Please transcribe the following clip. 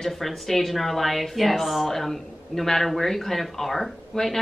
Different stage in our life. Yes. We all, no matter where you kind of are right now.